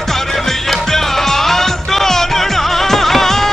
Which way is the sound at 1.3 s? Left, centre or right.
Centre.